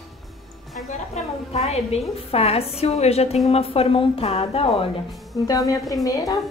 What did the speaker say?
Agora pra montar é bem fácil, eu já tenho uma forma montada, olha. Então a minha primeira